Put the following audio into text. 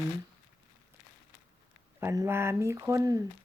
ฝันว่ามีคน